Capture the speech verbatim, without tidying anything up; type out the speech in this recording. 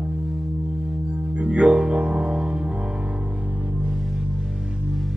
In your